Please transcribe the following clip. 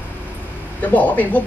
จะบอกว่าเป็นพวก